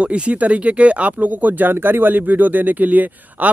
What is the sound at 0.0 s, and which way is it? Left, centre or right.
Speech, right.